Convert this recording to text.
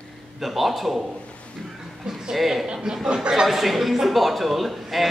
The bottle. So I was drinking the bottle.